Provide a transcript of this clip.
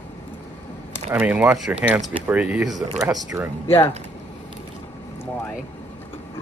I mean, wash your hands before you use the restroom. Yeah. Why?